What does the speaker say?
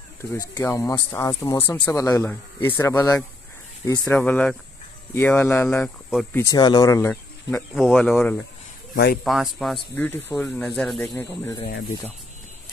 तो क्या मस्त आज तो मौसम सब अलग अलग, इस तरफ अलग, इस तरफ अलग, ये वाला अलग और पीछे वाला और अलग, वो वाला और अलग। भाई पांच पांच ब्यूटीफुल नज़ारा देखने को मिल रहे हैं अभी तो।